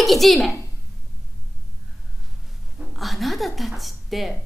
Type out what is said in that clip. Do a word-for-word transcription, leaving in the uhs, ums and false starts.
的 G メン。あなたたちって。